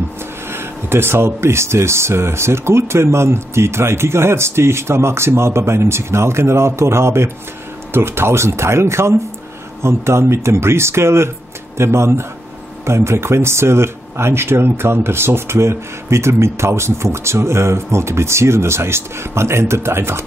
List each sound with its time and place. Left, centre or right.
0.5 s speech: right